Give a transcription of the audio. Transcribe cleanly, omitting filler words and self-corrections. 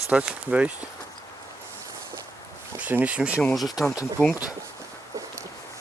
Wstać, wejść. Przenieśmy się może w tamten punkt.